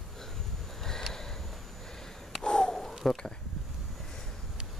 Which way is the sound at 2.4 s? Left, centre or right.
Centre.